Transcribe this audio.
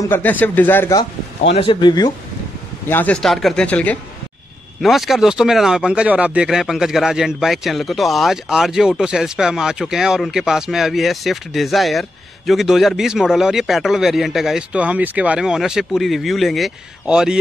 हम करते हैं स्विफ्ट डिज़ायर का ऑनरशिप रिव्यू, यहाँ से स्टार्ट करते हैं चल के। नमस्कार दोस्तों, मेरा नाम है पंकज और आप देख रहे हैं Pankaj garage and bike channel को। तो आज RJ auto sales पे हम आ चुके हैं और उनके पास में अभी है स्विफ्ट डिज़ायर जो कि 2020 मॉडल है और ये पेट्रोल वेरिएंट है गाइस। तो हम इसके बारे में ऑनरशिप पूरी रिव्यू लेंगे और।